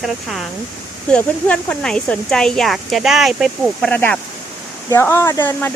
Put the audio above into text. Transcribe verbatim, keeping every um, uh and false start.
กระถางเผื่อเพื่อนๆคนไหนสนใจอยากจะได้ไปปลูกประดับ เดี๋ยวอ้อเดินมา